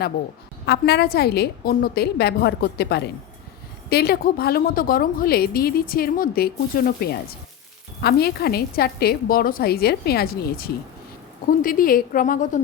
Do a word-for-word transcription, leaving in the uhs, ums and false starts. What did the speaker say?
বানাবো। আপনারা চাইলে অন্য তেল ব্যবহার করতে পারেন। তেলটা খুব ভালো মতো গরম হলে দিয়ে দিচ্ছি এর মধ্যে কুচনো পেঁয়াজ। আমি এখানে চারটে বড় সাইজের পেঁয়াজ নিয়েছি। খুন্তি দিয়ে ক্রমাগত।